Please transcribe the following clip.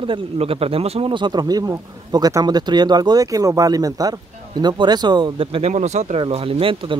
Lo que perdemos somos nosotros mismos, porque estamos destruyendo algo de que los va a alimentar. Y no por eso dependemos nosotros de los alimentos, de